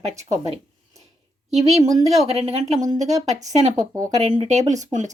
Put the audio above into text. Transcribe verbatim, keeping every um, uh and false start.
పచ్చి కొబ్బరి. ఇవి ముందుగా ఒక రెండు గంటల ముందుగా పచ్చిశనగపప్పు ఒక రెండు టేబుల్ స్పూన్లు.